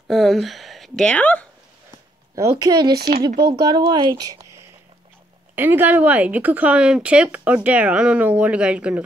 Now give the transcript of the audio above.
Daryl? Okay, let's see, they both got a white. And you got a white. You could call him Tip or Daryl. I don't know what the guy's gonna.